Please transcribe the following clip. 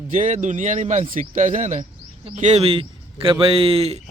જે દુનિયાની માનસિકતા છે ને કેવી કે ભાઈ.